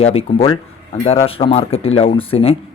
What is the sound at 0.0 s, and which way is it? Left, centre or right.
Speech, left.